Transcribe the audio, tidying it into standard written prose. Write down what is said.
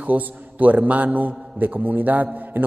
Hijos, tu hermano de comunidad. En